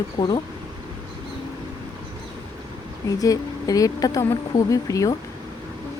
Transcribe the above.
করো। এই যে রেডটা তো আমার খুবই প্রিয়।